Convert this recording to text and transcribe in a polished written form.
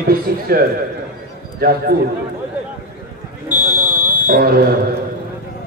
6 Jajpur और।